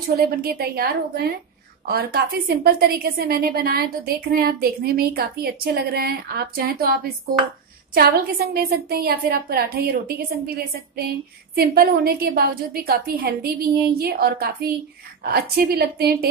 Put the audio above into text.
छोले बनके तैयार हो गए हैं और काफ़ी सिंपल तरीके से मैंने बनाया। तो देख रहे हैं आप, देखने में ही काफ़ी अच्छे लग रहे हैं। आप चाहें तो आप इसको चावल के संग ले सकते हैं या फिर आप पराठा या रोटी के संग भी ले सकते हैं। सिंपल होने के बावजूद भी काफ़ी हेल्दी भी हैं ये और काफ़ी अच्छे भी लगते हैं।